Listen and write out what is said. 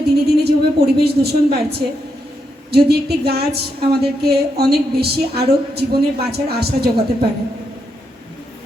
দিনে দিনে যেভাবে পরিবেশ দূষণ বাড়ছে, যদি একটি গাছ আমাদেরকে অনেক বেশি আরও জীবনে বাঁচার আশা জোগাতে পারে।